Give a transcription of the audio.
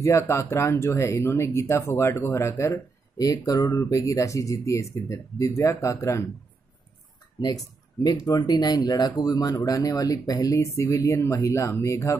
दिव्या काकरान जो है इन्होंने गीता फोगाट को हराकर 1 करोड़ रुपए की राशि जीती है इसके अंदर, दिव्या काकरान। नेक्स्ट, MiG-29 लड़ाकू विमान उड़ाने वाली पहली सिविलियन महिला मेघा